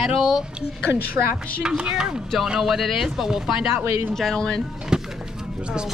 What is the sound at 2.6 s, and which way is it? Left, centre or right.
Speech, centre.